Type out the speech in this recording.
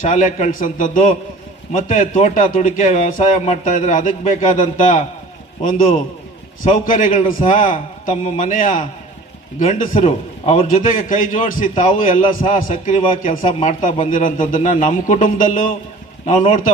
ಶಾಲೆ ಕಳಿಸೋಂಥದ್ದು, ಮತ್ತು ತೋಟ ತುಡಿಕೆ ವ್ಯವಸಾಯ ಮಾಡ್ತಾಯಿದ್ರೆ ಅದಕ್ಕೆ ಬೇಕಾದಂಥ ಒಂದು ಸೌಕರ್ಯಗಳನ್ನ ಸಹ ತಮ್ಮ ಮನೆಯ ಗಂಡಸರು ಅವ್ರ ಜೊತೆಗೆ ಕೈ ಜೋಡಿಸಿ ತಾವು ಎಲ್ಲ ಸಹ ಸಕ್ರಿಯವಾಗಿ ಕೆಲಸ ಮಾಡ್ತಾ ಬಂದಿರೋಂಥದ್ದನ್ನು ನಮ್ಮ ಕುಟುಂಬದಲ್ಲೂ ನಾವು ನೋಡ್ತಾ.